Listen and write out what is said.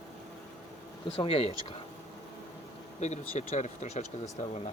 Tu są jajeczka. Wygryzł się czerw, troszeczkę zostało na